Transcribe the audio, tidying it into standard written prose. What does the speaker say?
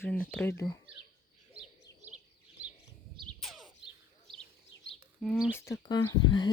Вже не пройду. Ось така.